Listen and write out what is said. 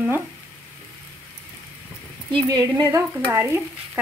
ఈ వేడి మీద ఒకసారి.